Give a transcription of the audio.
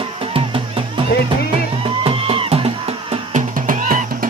ସେଠି।